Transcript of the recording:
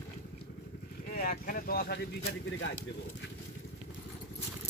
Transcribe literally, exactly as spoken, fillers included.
এ একখানে দশ আটি বিশ আটি করে গাছ দেবো।